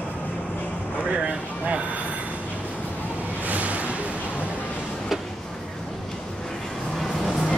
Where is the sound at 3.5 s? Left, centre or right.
Right.